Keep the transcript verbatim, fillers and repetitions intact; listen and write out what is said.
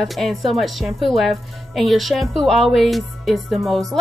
And so much shampoo left, and your shampoo always is the most